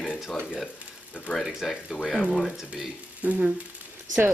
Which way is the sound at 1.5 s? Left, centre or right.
Centre.